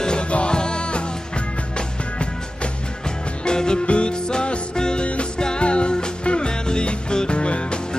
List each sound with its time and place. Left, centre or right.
0.0 s music: left
3.4 s music: left
3.8 s music: left